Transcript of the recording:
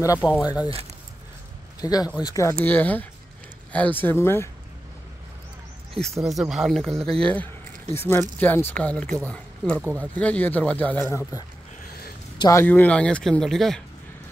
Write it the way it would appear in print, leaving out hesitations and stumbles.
मेरा पाँव आएगा ये, ठीक है। और इसके आगे ये है एल शेप में, इस तरह से बाहर निकलने का, ये इसमें जेंट्स का है, लड़कियों का, लड़कों का, ठीक है। ये दरवाज़ा आ जाएगा यहाँ पे, 4 यूनिट आएंगे इसके अंदर, ठीक है।